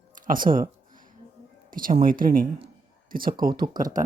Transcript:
असं तिच्या मैत्रिणी तिचं कौतुक करताना.